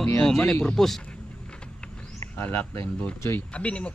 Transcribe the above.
Oh, man ay purpose. Halak din butchoy. Abi nimo.